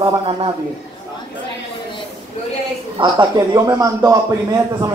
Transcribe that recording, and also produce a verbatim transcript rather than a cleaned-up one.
A nadie. Hasta que Dios me mandó a Primera Tesalonicenses.